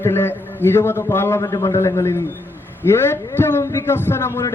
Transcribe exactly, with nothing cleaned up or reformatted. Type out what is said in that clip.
ഇരുപത് പാർലമെന്റ് മണ്ഡലങ്ങളിൽ ഏറ്റവും വികസന മുരടി.